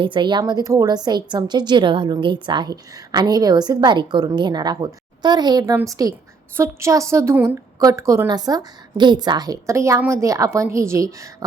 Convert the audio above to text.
घ्यायचं आहे. यामध्ये थोडंसं 1 चमचा जिरं घालून घ्यायचं आहे आणि हे व्यवस्थित बारीक करून घेणार आहोत. तर हे ड्रमस्टिक स्वच्छ असं धुवून कट करून असं घ्यायचं आहे. तर यामध्ये आपण हे जे